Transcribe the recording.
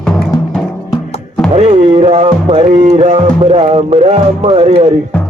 Hare Ram Hare Ram Ram Ram Hare Hare.